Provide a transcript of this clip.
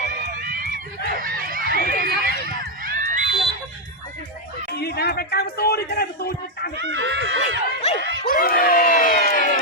อีกนะไปกลางประตูดิจะได้ประตูกลางประตู